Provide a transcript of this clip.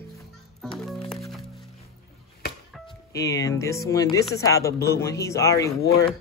And this one, this is how the blue one, he's already wore.